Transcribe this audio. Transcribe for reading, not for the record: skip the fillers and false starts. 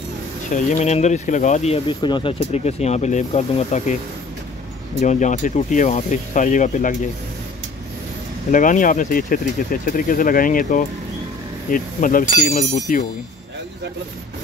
अच्छा, ये मैंने अंदर इसके लगा दिया। अभी इसको जो है अच्छे तरीके से यहाँ पे लेप कर दूँगा ताकि जो जहाँ से टूटी है वहाँ पे सारी जगह पे लग जाए। लगानी आपने सही अच्छे तरीके से लगाएंगे तो ये मतलब इसकी मजबूती होगी।